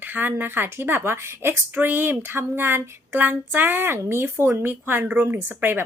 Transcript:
ท่านนะคะ ที่แบบว่า extreme ทำงานกลางแจ้ง มีฝุ่น มีควันรวมถึงสเปรย์แบบ